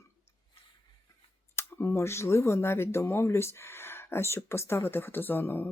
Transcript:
Можливо, навіть домовлюсь, щоб поставити фотозону.